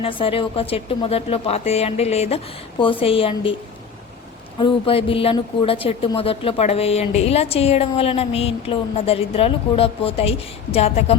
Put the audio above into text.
సరే ఒక చెట్టు మొదట్లో పాతేయండి లేదా పోసేయండి. రూపాయి బిళ్ళను కూడా చెట్టు మొదట్లో పడవేయండి. ఇలా చేయడం వలన మీ ఇంట్లో ఉన్న దరిద్రాలు కూడా పోతాయి. జాతకం.